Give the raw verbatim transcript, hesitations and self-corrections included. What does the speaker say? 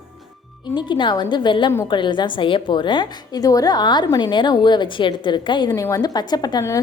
இன்றைக்கி நான் வந்து வெள்ளை மூக்கடலை தான் செய்ய போகிறேன். இது ஒரு ஆறு மணி நேரம் ஊற வச்சு எடுத்திருக்கேன். இது நீங்கள் வந்து பச்சை பட்டாணியில்.